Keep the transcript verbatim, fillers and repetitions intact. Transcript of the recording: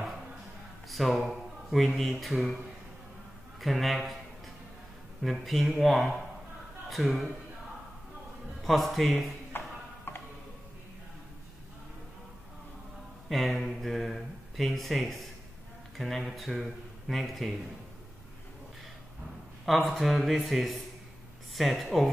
So we need to connect the pin one to positive and uh, pin six connect to negative. After this is set over.